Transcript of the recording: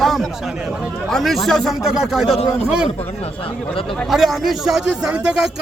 अमित शाह सांगता का कायदा तुला म्हणून? अरे, अमित शहाजी सांगता का?